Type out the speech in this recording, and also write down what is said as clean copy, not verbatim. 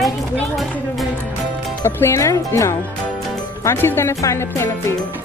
A planner? No. Auntie's going to find a planner for you.